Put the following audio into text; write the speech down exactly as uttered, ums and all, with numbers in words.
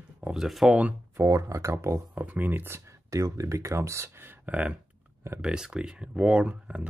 of the phone for a couple of minutes till it becomes uh, basically warm and